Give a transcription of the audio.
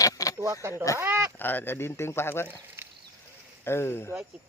ตัวกันดอก เอาดินตึงปากไว้ เออ ตัวจิ